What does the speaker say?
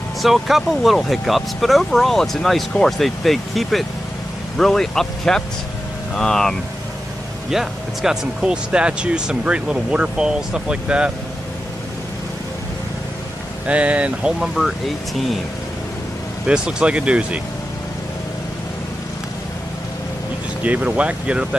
So a couple little hiccups, but overall it's a nice course. They keep it really upkept. Yeah, it's got some cool statues, some great little waterfalls, stuff like that. And hole number 18. This looks like a doozy. You just gave it a whack to get it up that